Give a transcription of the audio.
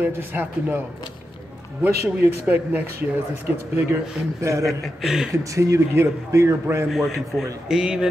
I just have to know, what should we expect next year as this gets bigger and better and you continue to get a bigger brand working for you? Even